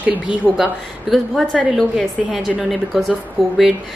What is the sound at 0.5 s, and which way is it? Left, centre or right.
A woman's voice, centre.